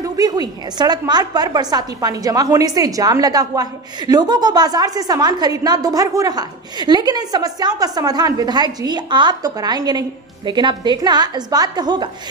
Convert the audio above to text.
डूबी हुई हैं। सड़क मार्ग पर बरसाती पानी जमा होने से जाम लगा हुआ है। लोगों को बाजार से सामान खरीदना दूभर हो रहा है। लेकिन इन समस्याओं का समाधान विधायक जी आप तो कराएंगे नहीं, लेकिन अब देखना इस बात का होगा।